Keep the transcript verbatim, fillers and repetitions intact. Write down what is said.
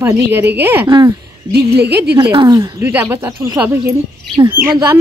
भनी गरे के दिदीले के दिदीले दुईटा बच्चा ठुल्ठुला भयो नि म जान्न।